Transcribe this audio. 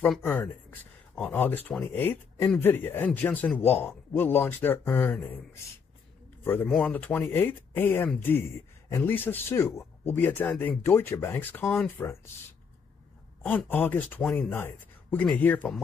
From earnings. On August 28th, NVIDIA and Jensen Huang will launch their earnings. Furthermore, on the 28th, AMD and Lisa Su will be attending Deutsche Bank's conference. On August 29th, we're going to hear from